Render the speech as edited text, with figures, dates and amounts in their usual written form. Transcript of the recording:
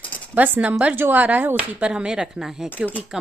बस नंबर जो आ रहा है उसी पर हमें रखना है, क्योंकि